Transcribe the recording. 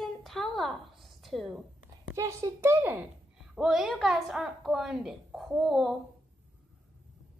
Didn't tell us to. Yes, you didn't. Well, you guys aren't going to be cool.